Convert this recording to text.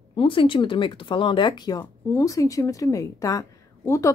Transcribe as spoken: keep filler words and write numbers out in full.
Um centímetro e meio que eu tô falando é aqui, ó, um centímetro e meio, tá? O total.